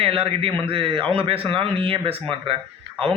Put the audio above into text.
எல்லாருக்கிட்டையும் வந்து அவங்க பேசுனாலும் நீ ஏன் பேச மாட்ற? அவங்க.